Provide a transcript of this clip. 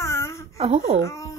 Oh.